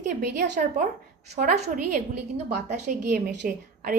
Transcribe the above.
থেকে বেরিয়ে আসার পর সরাসরি এগুলি কিন্তু বাতাসে গিয়ে মেশে। আর